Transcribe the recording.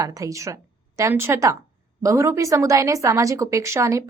થઈ છે. તેમ છતાં બહુરૂપી સમુદાયને સામાજિક ઉપેક્ષા અને